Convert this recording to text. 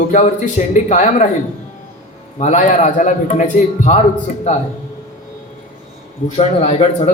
डोक्यावरची शेंडी कायम राहील. मला या राजाला भेटण्याची फार उत्सुकता आहे. भूषण रायगड चढत.